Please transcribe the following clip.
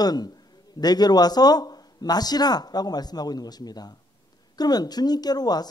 내게로 와서 마시라 라고 말씀하고 있는 것입니다. 그러면 주님께로 와서